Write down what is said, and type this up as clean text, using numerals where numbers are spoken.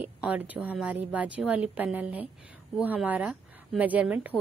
और जो हमारी बाजू वाली पैनल है वो हमारा मेजरमेंट हो।